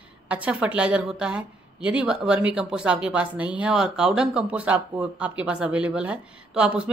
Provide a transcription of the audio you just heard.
अच्छा फर्टिलाइज़र होता है। यदि वर्मी कंपोस्ट आपके पास नहीं है और cow dung compost आपके पास अवेलेबल है तो आप उसमें।